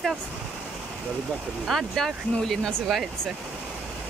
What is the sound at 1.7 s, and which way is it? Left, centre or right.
Speech, centre.